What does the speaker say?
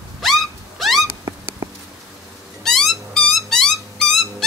(no speech)